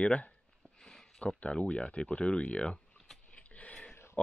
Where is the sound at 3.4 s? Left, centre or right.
Left.